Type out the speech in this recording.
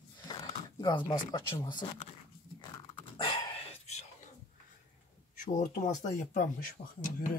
Gaz maz kaçırmasın. Evet, güzel oldu. Şu hortum aslında yıpranmış. Bakın görüyor.